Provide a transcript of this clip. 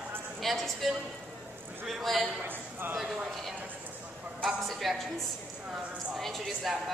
Antispin when they're going in opposite directions. I introduced that.